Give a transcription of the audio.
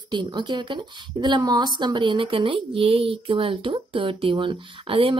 15. Okay கண்ணு, இதில் mass number என்ன கண்ணு? A equal to 31. அதே.